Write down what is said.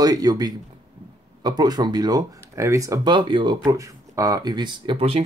It will be approached from below, and if it's above, it will approach. If it's approaching